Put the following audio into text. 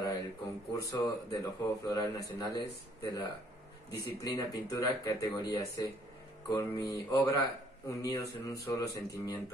El concurso de los Juegos Florales Nacionales de la disciplina pintura categoría C, con mi obra Unidos en un solo sentimiento.